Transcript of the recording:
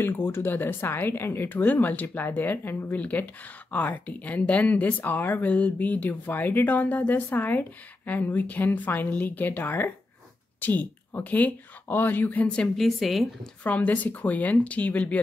Will go to the other side and it will multiply there, and we will get RT, and then this R will be divided on the other side and we can finally get our T. Okay, or you can simply say from this equation T will be